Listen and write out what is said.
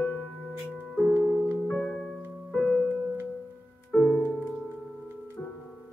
(no speech)